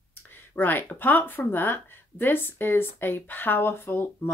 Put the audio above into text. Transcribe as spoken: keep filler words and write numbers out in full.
Right, apart from that, this is a powerful